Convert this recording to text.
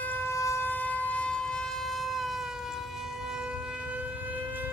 (no speech)